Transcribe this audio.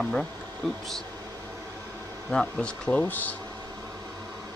Camera. Oops. That was close.